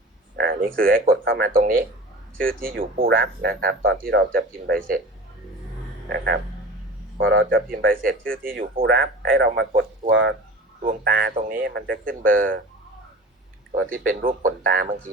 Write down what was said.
นี่คือให้กดเข้ามาตรงนี้ ชื่อที่อยู่ผู้รับนะครับ ตอนที่เราจะพิมพ์ใบเสร็จ นะครับ พอเราจะพิมพ์ใบเสร็จชื่อที่อยู่ผู้รับ ให้เรามากดตัวดวงตาตรงนี้มันจะขึ้นเบอร์ ตัวที่เป็นรูปขนตาเมื่อกี้